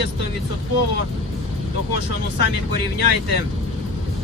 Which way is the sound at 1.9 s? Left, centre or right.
Right.